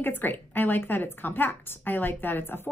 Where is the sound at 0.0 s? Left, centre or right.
Left.